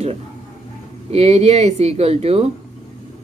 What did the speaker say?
Area is equal to